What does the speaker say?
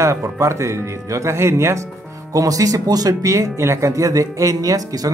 Por parte de otras etnias, como si se puso el pie en la cantidad de etnias que son.